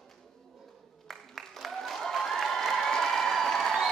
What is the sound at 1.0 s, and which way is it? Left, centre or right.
Applause, centre.